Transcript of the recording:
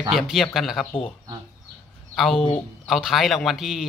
เปรียบเทียบกันเหรอครับปู่ เอาท้ายรางวัลที่